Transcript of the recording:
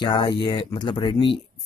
क्या ये मतलब Redmi